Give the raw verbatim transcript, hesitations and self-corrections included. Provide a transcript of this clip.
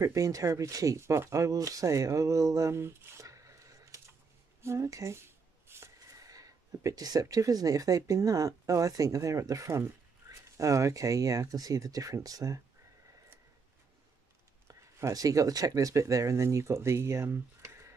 For it being terribly cheap, but I will say, I will, um, okay. A bit deceptive, isn't it, if they'd been that? Oh, I think they're at the front. Oh, okay, yeah, I can see the difference there. Right, so you got the checklist bit there, and then you've got the, um,